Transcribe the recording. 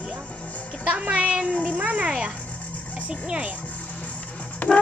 Ya, kita main di mana ya? Asiknya ya.